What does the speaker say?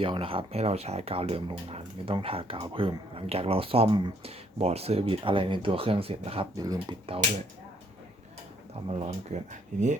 ยวนะครับ ให้เราใช้กาวเดิมโรงงานไม่ต้องทากาวเพิ่ม หลังจากเราซ่อมบอร์ด service อะไรในตัวเครื่องเสร็จนะครับอย่าลืมปิดเตาด้วย ถ้ามันร้อนเกินทีนี้